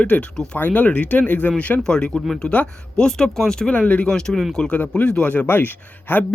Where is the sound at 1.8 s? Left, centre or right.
Centre.